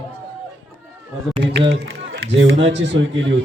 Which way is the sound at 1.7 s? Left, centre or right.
Right.